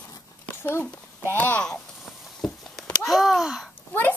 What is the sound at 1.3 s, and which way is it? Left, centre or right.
Speech, left.